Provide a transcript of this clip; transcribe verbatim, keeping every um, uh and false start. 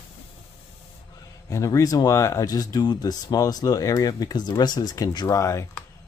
And the reason why I just do the smallest little area, because the rest of this can dry.